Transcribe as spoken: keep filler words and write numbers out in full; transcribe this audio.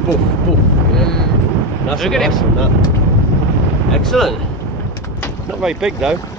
Boof, boof. Mm. That's Look at nice him. That. Excellent. Not very big though.